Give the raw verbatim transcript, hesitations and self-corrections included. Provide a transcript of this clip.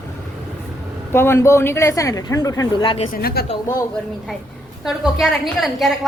પવન બહુ નીકળે છે ને એટલે ઠંડુ ઠંડુ લાગે છે, નકર તો બહુ ગરમી થાય. તડકો ક્યારેક નીકળે ને ક્યારેક.